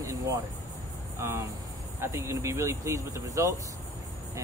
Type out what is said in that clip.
And water. I think you're going to be really pleased with the results.